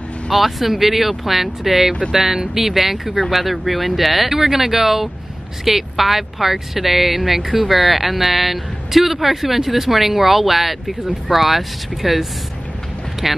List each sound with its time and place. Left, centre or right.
0.3 s speech: centre; by 2.4 s right
2.5 s speech: centre